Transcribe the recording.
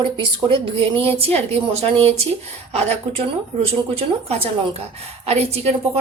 করে পিস করে ধুয়ে নিয়েছি। আর এদিকে মশলা নিয়েছি আদা কুচোনো, রসুন কুচোনো, কাঁচা লঙ্কা। আর এই চিকেন পকোড়া।